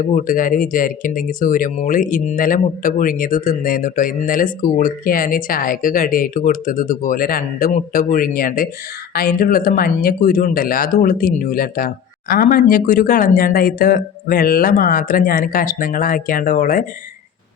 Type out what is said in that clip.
കൂട്ടുകാർ വിചാരിക്കുന്നുണ്ടെങ്കിൽ സൂര്യമോള് ഇന്നലെ മുട്ട പുഴുങ്ങിയത് തിന്നേന്നു കേട്ടോ. ഇന്നലെ സ്കൂളിലേക്ക് ഞാൻ ചായക്ക് കടിയായിട്ട് കൊടുത്തത് ഇതുപോലെ 2 മുട്ട പുഴുങ്ങിയാണ്ട് അതിന്റെ ഉള്ളത്തെ മഞ്ഞക്കുരു ഉണ്ടല്ലോ, അത് ഓള് തിന്നൂല കേട്ടോ. ആ മഞ്ഞക്കുരു കളഞ്ഞാണ്ട് അതിലത്തെ വെള്ള മാത്രം ഞാൻ കഷ്ണങ്ങളാക്കിയാണ്ട് ഓളെ.